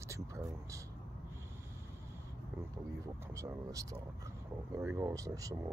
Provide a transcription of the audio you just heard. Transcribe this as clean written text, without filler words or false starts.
2 pounds. I don't believe what comes out of this dog. Oh, there he goes. There's some more.